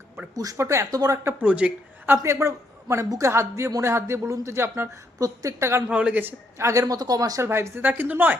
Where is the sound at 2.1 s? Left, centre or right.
Right.